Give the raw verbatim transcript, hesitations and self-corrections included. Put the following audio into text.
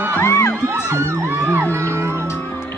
ทุกที